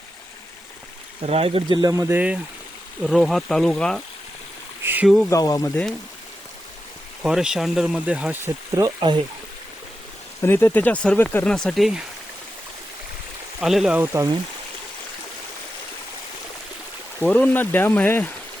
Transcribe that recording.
रायगड जिल्ह्यामध्ये रोहा तालुका शिव गावामध्ये फॉरेस्ट अंडरमध्ये हा क्षेत्र आहे आणि इथे त्याच्या सर्वे करण्यासाठी आलेलो आहोत आम्ही. वरून ना डॅम आहे.